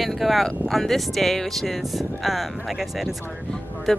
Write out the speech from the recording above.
Didn't go out on this day, which is, like I said, it's the